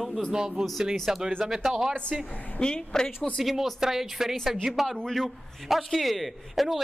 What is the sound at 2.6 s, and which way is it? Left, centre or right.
Speech, left.